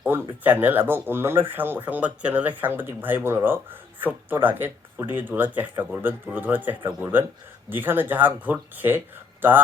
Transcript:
Channel এবং অন্যান্য সংবাদ চ্যানেলের সাংবাদিক ভাই বোনেরাও সত্যটাকে ফুটিয়ে তোলার চেষ্টা করবেন, তুলে ধরার চেষ্টা করবেন। যেখানে যা ঘটছে তা।